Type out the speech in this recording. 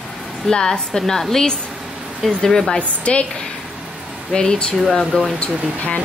Last but not least is the ribeye steak, ready to go into the pan.